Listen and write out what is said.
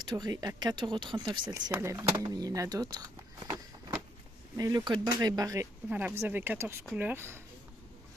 Factory à 4,39 €, celle-ci elle est abîmée, mais il y en a d'autres. Mais le code barre est barré. Voilà, vous avez 14 couleurs.